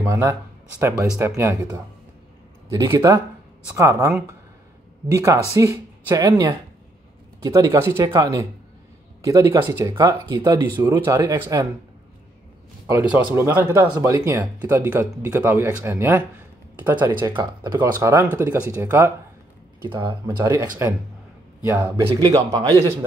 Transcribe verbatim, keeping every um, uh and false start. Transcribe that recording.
Bagaimana step by stepnya gitu. Jadi kita sekarang dikasih C N-nya. Kita dikasih C K nih. Kita dikasih C K, kita disuruh cari X N. Kalau di soal sebelumnya kan kita sebaliknya, kita di, diketahui X N-nya, kita cari C K. Tapi kalau sekarang kita dikasih C K, kita mencari X N. Ya, basically gampang aja sih sebenarnya.